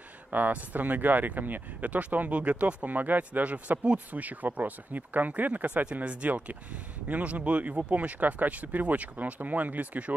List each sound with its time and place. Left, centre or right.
0.3 s speech: right